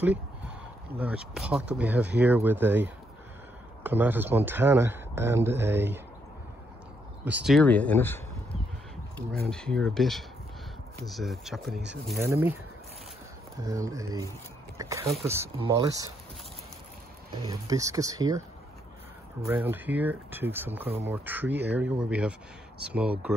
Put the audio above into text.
Large pot that we have here with a Clematis montana and a wisteria in it. Around here a bit is a Japanese anemone and a Acanthus mollis, a hibiscus here. Around here to some kind of more tree area where we have small